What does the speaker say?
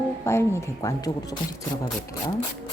파일링이 됐고 안쪽으로 조금씩 들어가 볼게요.